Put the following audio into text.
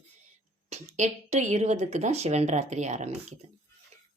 8:20க்கு தான் சிவன் ராத்திரி ஆரம்பிக்குது.